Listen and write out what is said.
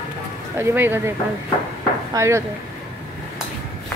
अली भाई का देखा। आ जाते हैं।